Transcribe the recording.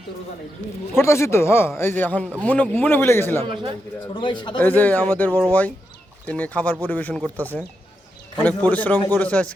করতেছি তো, হ্যাঁ, এই যে এখন মনে মনে ভুলে গেছিলাম। এই যে আমাদের বড় ভাই, তিনি খাবার পরিবেশন করতেছে, অনেক পরিশ্রম করেছে আজকে।